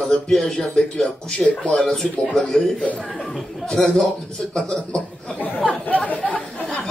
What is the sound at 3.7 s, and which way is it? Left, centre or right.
A man's voice, centre.